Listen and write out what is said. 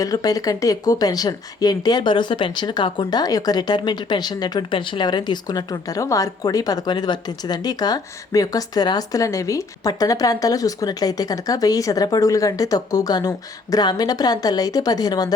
రూపాయల కంటే ఎక్కువ పెన్షన్, ఎన్టీఆర్ భరోసా పెన్షన్ కాకుండా ఈ యొక్క రిటైర్మెంట్ పెన్షన్ అనేటువంటి పెన్షన్లు ఎవరైనా తీసుకున్నట్టు ఉంటారో వారికి కూడా ఈ పథకం అనేది వర్తించదండి. ఇక మీ యొక్క స్థిరాస్తులు అనేవి పట్టణ ప్రాంతాల్లో చూసుకున్నట్లయితే కనుక 1000 చదరపడుగుల కంటే తక్కువగాను, గ్రామీణ ప్రాంతాల్లో అయితే 1500.